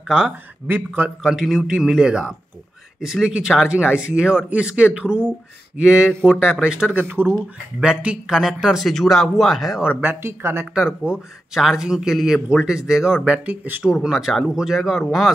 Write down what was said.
का beep continuity मिलेगा आपको, इसलिए कि चार्जिंग आईसी है। और इसके थ्रू ये code type register के through battery connector से जुड़ा हुआ है और बैटरी कनेक्टर को चार्जिंग के लिए वोल्टेज देगा और बैटरी स्टोर होना चालू हो जाएगा और वहाँ।